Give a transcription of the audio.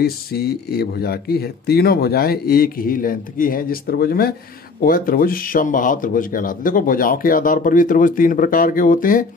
CA भुजा की है। तीनों भुजाएं एक ही लेंथ की हैं जिस त्रिभुज में, वह त्रिभुज समबाहु त्रिभुज कहलाता है। देखो भुजाओं के आधार पर भी त्रिभुज तीन प्रकार के होते हैं।